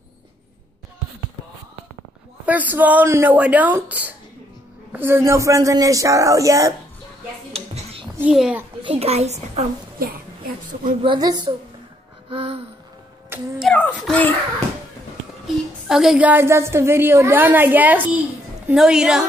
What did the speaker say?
First of all, no, I don't. Because there's no friends in this shout out yet. Yes, you do. Yeah. Hey guys, yeah, so my brother's so. Get off me. Okay, guys, that's the video done, I guess. No, you don't.